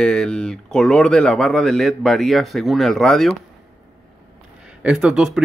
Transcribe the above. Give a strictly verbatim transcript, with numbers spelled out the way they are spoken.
El color de la barra de L E D varía según el radio. Estas dos